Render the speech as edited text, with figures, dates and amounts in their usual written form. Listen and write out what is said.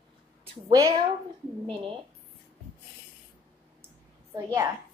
12 minutes. So yeah.